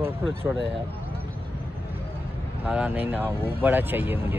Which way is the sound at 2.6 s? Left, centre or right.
Centre.